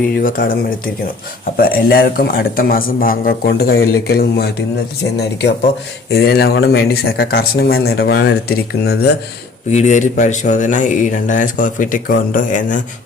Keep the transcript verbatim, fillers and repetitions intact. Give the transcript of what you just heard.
രൂപ കടം എടുത്തിരിക്കുന്നു. അപ്പോൾ എല്ലാവർക്കും അടുത്ത മാസം ബാങ്ക് അക്കൗണ്ട് കയ്യിലേക്ക് മൂവായിരത്തി ഇരുന്നൂറ് എത്തിച്ചേരുന്നതായിരിക്കും. അപ്പോൾ ഇതിനെല്ലാം കൂടെ വേണ്ടി സർക്കാർ കർശനമായ നിലപാടാണ് എടുത്തിരിക്കുന്നത്. വീടുകാർ പരിശോധന ഈ രണ്ടായിരം സ്ക്വയർ ഫീറ്റൊക്കെ ഉണ്ടോ എന്ന്.